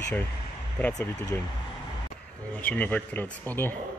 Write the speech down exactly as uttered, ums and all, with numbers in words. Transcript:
Dzisiaj pracowity dzień. Zobaczymy Vectrę od spodu.